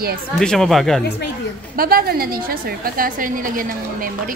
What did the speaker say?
Yes. Hindi siya mabagal. Yes, my dear. Babagal na din siya, sir. Pagka, sir, nilagyan ng memory.